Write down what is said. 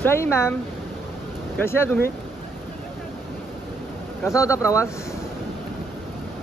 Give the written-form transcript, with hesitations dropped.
सई ma'am, कसे आहे तुम्ही? कसा होता प्रवास?